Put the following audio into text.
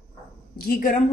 घी गरम।